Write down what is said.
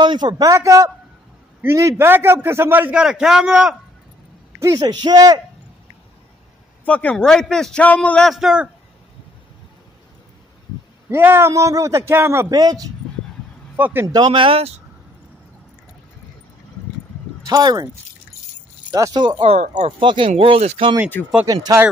Calling for backup? You need backup because somebody's got a camera? Piece of shit. Fucking rapist, child molester. Yeah, I'm armed with a camera, bitch. Fucking dumbass. Tyrant. That's what our fucking world is coming to, fucking tyrant.